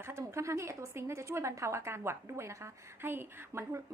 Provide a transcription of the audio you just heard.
คัดจมูกทั้งๆที่ตัว zinc เนี่ยจะช่วยบรรเทาอาการหวัดด้วยนะคะ ให้มัน